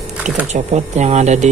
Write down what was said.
Kita copot yang ada di